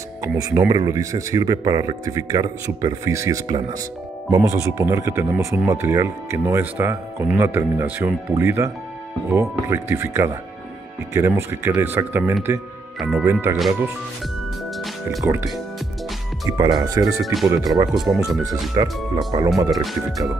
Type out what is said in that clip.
Como su nombre lo dice, sirve para rectificar superficies planas. Vamos a suponer que tenemos un material que no está con una terminación pulida o rectificada y queremos que quede exactamente a 90 grados el corte. Y para hacer ese tipo de trabajos vamos a necesitar la paloma de rectificado.